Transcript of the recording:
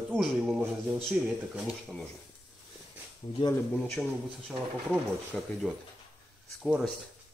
Уже, его можно сделать шире, это кому что нужно. В идеале бы на чем-нибудь сначала попробовать, как идет скорость.